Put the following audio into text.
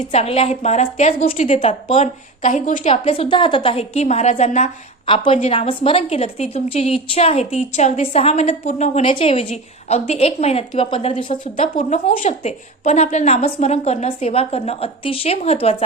चांगल्या आहेत, महाराज त्याच गोष्टी देतात. पण काही गोष्टी आपल्या सुद्धा हातात आहे की महाराजांना आपण जे नामस्मरण केलं, ती तुमची जी इच्छा आहे ती इच्छा अगदी 6 महिन्यात पूर्ण होण्याच्या ऐवजी अगदी 1 महिन्यात किंवा 15 दिवसात सुद्धा पूर्ण होऊ शकते. पण आपल्याला नामस्मरण करणं, सेवा करणं अतिशय महत्त्वाचं.